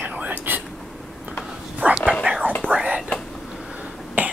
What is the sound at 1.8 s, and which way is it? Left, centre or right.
Whispering, right.